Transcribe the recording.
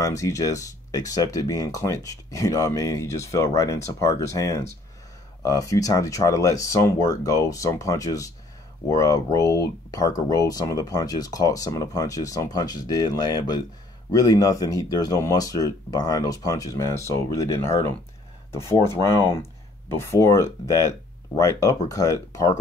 He just accepted being clinched. You know what I mean? He just fell right into Parker's hands. A few times he tried to let some work go. Some punches were rolled. Parker rolled some of the punches, caught some of the punches. Some punches did land, but really nothing. There's no mustard behind those punches, man. So it really didn't hurt him. The fourth round, before that right uppercut, Parker